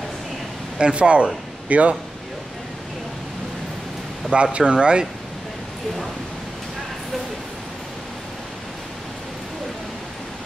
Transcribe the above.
And forward. Heel. About turn right.